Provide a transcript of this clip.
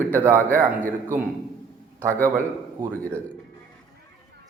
விட்டதாக அங்கிருக்கும் தகவல் கூறுகிறது.